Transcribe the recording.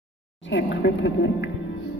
Czech Republic.